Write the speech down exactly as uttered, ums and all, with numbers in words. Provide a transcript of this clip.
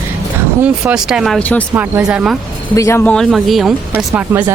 હું first time આવી છું સ્માર્ટ બજારમાં. બીજા મોલમાં ગઈ હું, પણ સ્માર્ટ બજાર.